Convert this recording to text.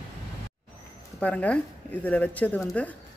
பாருங்கள், இதில் வச்சது வந்து